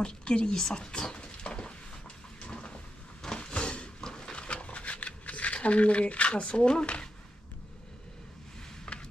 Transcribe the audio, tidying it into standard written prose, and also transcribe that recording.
Grisat. Så tänder vi gasolen.